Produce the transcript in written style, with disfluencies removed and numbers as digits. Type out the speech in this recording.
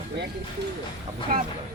আপনি কি মনে করেন?